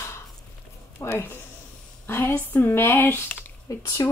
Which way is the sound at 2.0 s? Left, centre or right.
Left.